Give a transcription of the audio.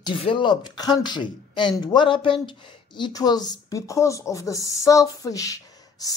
Developed country. And what happened? It was because of the selfish